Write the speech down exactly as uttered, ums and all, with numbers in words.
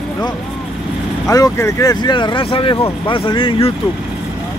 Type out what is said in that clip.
No. Algo que le quiere decir a la raza, viejo, va a salir en YouTube.